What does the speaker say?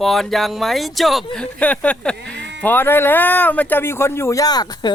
ปอนยังไม่จบ พอได้แล้วมันจะมีคนอยู่ยาก